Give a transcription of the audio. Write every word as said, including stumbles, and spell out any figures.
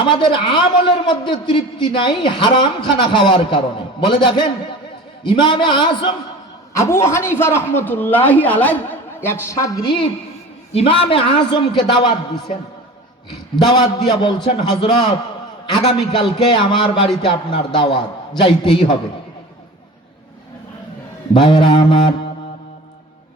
আমাদের আমলের মধ্যে তৃপ্তি নাই হারাম খানা খাওয়ার কারণে। বলে দেখেন, ইমামে আজম আবু হানিফা রহমতুল্লাহি আলাইহি এক সাগরিদ ইমামে আজমকে দাওয়াত দিছেন। দাওয়াত দিয়া বলছেন, হযরত, আগামীকালকে আমার বাড়িতে আপনার দাওয়াত, যাইতেই হবে। ভাইরা আমার।